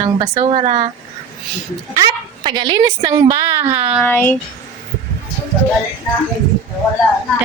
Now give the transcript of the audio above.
Ng basura. At tagalinis ng bahay. Wala na.